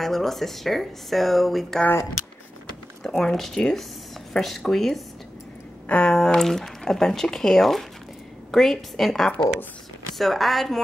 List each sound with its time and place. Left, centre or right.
0.0 s speech: centre
3.0 s speech: centre
5.9 s speech: left
6.1 s speech: centre